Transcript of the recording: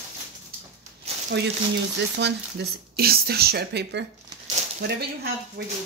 Or you can use this one, this Easter shred paper. Whatever you have where you